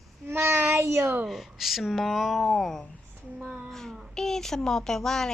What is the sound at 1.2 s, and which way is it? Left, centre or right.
Speech, centre.